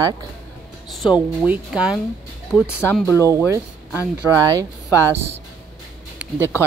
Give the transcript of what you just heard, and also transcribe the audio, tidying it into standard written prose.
So we can put some blowers and dry fast the car.